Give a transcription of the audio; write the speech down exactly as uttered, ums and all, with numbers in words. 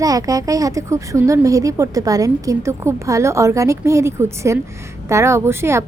একা একাই হাতে খুব সুন্দর মেহেদি পরতে পারেন, কিন্তু খুব ভালো অর্গানিক মেহেদি খুঁজছেন, তারা অবশ্যই।